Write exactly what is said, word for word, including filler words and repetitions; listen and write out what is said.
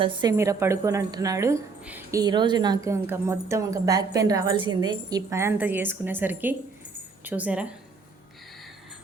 సస్సేమీర పడుకొని అంటున్నాడు. ఈరోజు నాకు ఇంకా మొత్తం ఇంకా బ్యాక్ పెయిన్ రావాల్సిందే ఈ పని అంతా చేసుకునేసరికి. చూసారా?